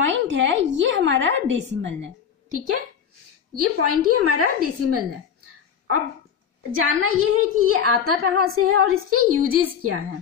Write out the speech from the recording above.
Point है ये हमारा डेसिमल है, ठीक है, ये पॉइंट ही हमारा डेसिमल है। अब जानना ये है कि ये आता कहाँ से है और इसके यूजेस क्या है।